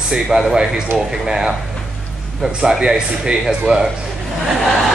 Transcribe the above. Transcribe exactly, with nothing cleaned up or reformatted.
See by the way he's walking now. Looks like the A C P has worked.